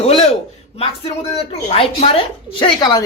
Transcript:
হলেও মাক্সির মধ্যে একটু লাইট মারে সেই কালার।